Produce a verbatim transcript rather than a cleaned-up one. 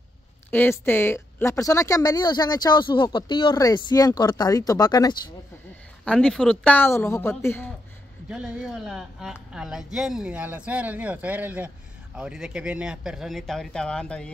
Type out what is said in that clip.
Este, las personas que han venido se han echado sus jocotillos recién cortaditos, ¿va, Caneche? Han disfrutado los jocotillos. Yo le digo a la, a, a la Jenny, a la suegra, le digo, suegra, le digo, ahorita que vienen las personitas, ahorita bajando ahí.